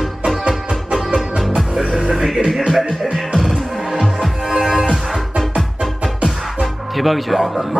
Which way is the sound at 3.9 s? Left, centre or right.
Centre.